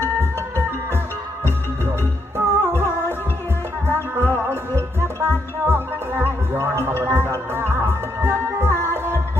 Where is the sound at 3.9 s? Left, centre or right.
Right.